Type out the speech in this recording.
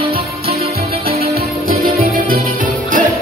(no speech)